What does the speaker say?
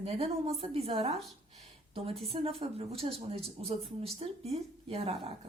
Neden olması bir zarar. Domatesin raf ömrü bu çalışmalar için uzatılmıştır. Bir yarar arkadaşlar.